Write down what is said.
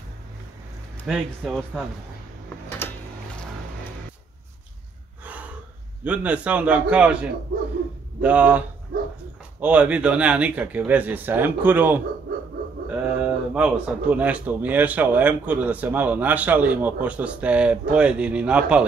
Beg se ostavio. Ljudine, samo da vam kažem da ovaj video nema nikakve veze sa Emkurom. Malo sam tu nešto umiješao Emkuru da se malo našalimo, pošto ste pojedini napali.